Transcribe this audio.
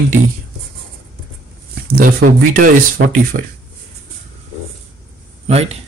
Therefore beta is 45, right?